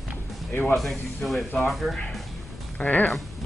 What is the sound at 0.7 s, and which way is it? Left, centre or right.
Speech, centre.